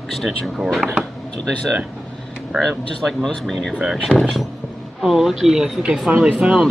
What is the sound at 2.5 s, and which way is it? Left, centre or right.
Speech, centre.